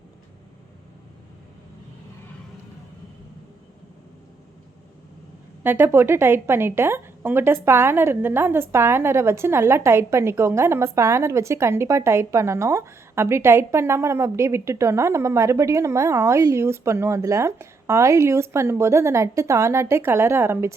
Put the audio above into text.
நட்டை போட்டு டைட் பண்ணிவிட்டு உங்கள்கிட்ட ஸ்பேனர் இருந்துன்னா அந்த ஸ்பேனரை வச்சு நல்லா டைட் பண்ணிக்கோங்க. நம்ம ஸ்பேனர் வச்சு கண்டிப்பாக டைட் பண்ணணும். அப்படி டைட் பண்ணாமல் நம்ம அப்படியே விட்டுட்டோம்னா நம்ம மறுபடியும் நம்ம ஆயில் யூஸ் பண்ணுவோம். அதில் ஆயில் யூஸ் பண்ணும்போது அந்த நட்டு தானாட்டே கலர ஆரம்பிச்சு.